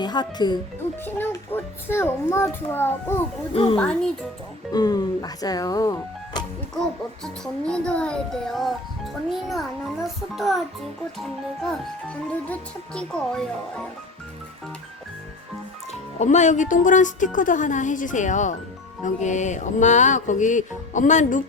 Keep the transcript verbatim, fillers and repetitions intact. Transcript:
하트. 피는 꽃을 엄마 좋아하고 모두 음. 많이 주죠. 음, 맞아요. 이거 먼저 정리도 해야 돼요. 정리는 안 하면 쏟아지고 잔디가 잔디도 찾기가 어려워요. 엄마 여기 동그란 스티커도 하나 해주세요. 여기 엄마 거기 엄마 루.